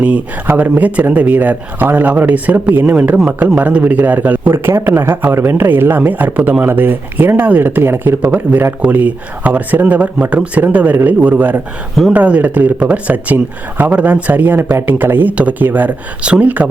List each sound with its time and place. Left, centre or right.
0.0 s speech: right
4.5 s a man's voice: right